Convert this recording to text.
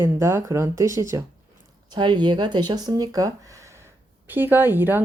된다 그런 뜻이죠. 잘 이해가 되셨습니까? P가 2랑